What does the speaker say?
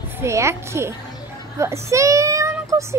Ver aqui. Se eu não conseguir.